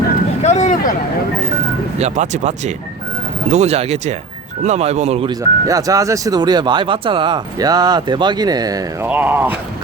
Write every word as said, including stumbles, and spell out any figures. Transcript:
야, 봤지, 봤지? 누군지 알겠지? 존나 많이 본 얼굴이잖아. 야, 저 아저씨도 우리 많이 봤잖아. 야, 대박이네. 와.